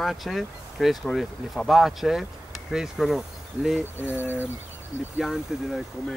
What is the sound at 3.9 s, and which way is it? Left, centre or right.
Speech, left.